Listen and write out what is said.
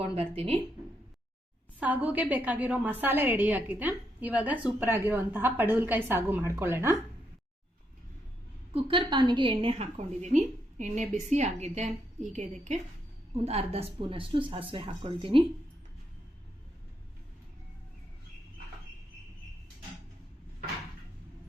ಬರ್ತೀನಿ. ಸಾಗುಗೆ ಬೇಕಾಗಿರೋ ಮಸಾಲೆ ರೆಡಿಯಾಗಿದೆ. ಇವಾಗ ಸೂಪರ್ ಆಗಿರುವಂತಹ ಪಡವಲಕಾಯಿ ಸಾಗು ಮಾಡ್ಕೊಳ್ಳೋಣ. ಕುಕ್ಕರ್ ಪಾನಿಗೆ ಎಣ್ಣೆ ಹಾಕ್ಕೊಂಡಿದ್ದೀನಿ. ಎಣ್ಣೆ ಬಿಸಿ ಆಗಿದೆ. ಈಗ ಇದಕ್ಕೆ ಒಂದು ಅರ್ಧ ಸ್ಪೂನಷ್ಟು ಸಾಸಿವೆ ಹಾಕ್ಕೊಳ್ತೀನಿ.